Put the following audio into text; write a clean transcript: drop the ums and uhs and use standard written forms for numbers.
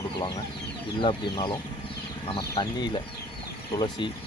கொடுக்கலாங்க. இல்லை அப்படின்னாலும் நம்ம தண்ணியில் துளசி.